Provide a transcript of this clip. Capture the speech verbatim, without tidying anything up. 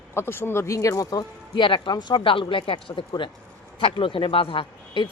কত সুন্দর রিংয়ের মতো দিয়ে রাখলাম, সব ডালগুলোকে একসাথে করে থাকলো এখানে বাঁধা। এই।